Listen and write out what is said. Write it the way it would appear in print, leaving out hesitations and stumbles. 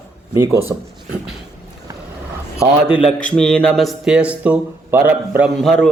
మీకోసం. ఆదిలక్ష్మీ నమస్తేస్తు పరబ్రహ్మ.